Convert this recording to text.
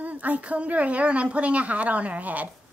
I combed her hair and I'm putting a hat on her head.